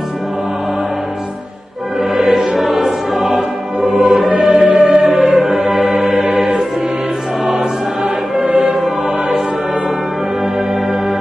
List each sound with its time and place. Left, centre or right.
2.2 s music: centre
4.5 s music: right
5.3 s music: centre
8.7 s music: centre
10.4 s music: centre